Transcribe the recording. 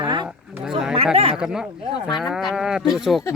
หลายๆ ท่านนะครับเนาะ สาธุ โชค